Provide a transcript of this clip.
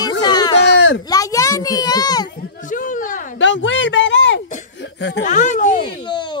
Wilber. La Jenny es. Sugar. Don Wilber es. La Angie.